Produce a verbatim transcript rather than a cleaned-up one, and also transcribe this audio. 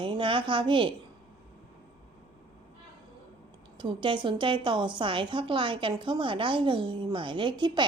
นะคะพี่ ถูกใจสนใจต่อสายทักไลน์กันเข้ามาได้เลย หมายเลขที่